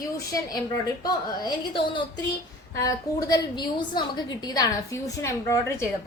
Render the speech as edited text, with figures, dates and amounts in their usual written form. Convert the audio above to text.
Fusion embroidery ഇപ്പോൾ എനിക്ക് തോന്നുന്നു ഒത്തിരി കൂടുതൽ വ്യൂസ് നമുക്ക് കിട്ടിയതാണ് ഫ്യൂഷൻ എംബ്രോയ്ഡറി ചെയ്തപ്പോൾ.